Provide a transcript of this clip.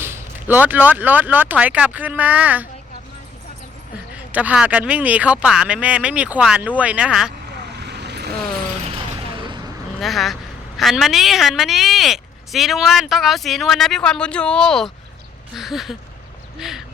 รถรถรถรถถอยกลับขึ้นมา จะพากันวิ่งหนีเข้าป่าแม่แม่ไม่มีควานด้วยนะคะ เออ นะคะ หันมานี่หันมานี่ สีนวลต้องเอาสีนวลนะพี่ควานบุญชู